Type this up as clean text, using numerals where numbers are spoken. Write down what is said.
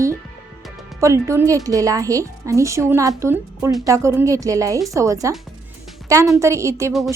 पलटून घेतलेला आहे आणि शिवून आतून उलटा करून घेतलेला आहे सवचा. त्यानंतर इथे बघू.